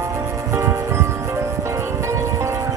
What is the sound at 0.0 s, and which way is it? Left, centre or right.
Music, right.